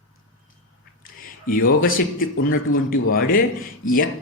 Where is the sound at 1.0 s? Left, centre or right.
Left.